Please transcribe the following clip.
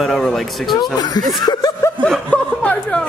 Over like 6 or 7. Oh my god.